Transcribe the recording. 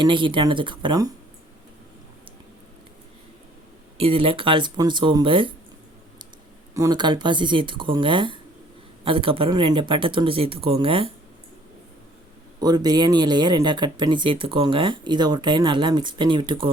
எண்ணெய் ஹீட் ஆனதுக்கப்புறம் இதில் 1/4 ஸ்பூன் சோம்பு, 3 கல்பாசி சேர்த்துக்கோங்க. அதுக்கப்புறம் 2 பட்டைத்துண்டு சேர்த்துக்கோங்க. ஒரு பிரியாணி இலையை 2ஆக கட் பண்ணி சேர்த்துக்கோங்க. இதை ஒரு டைம் நல்லா மிக்ஸ் பண்ணி விட்டுக்கோங்க.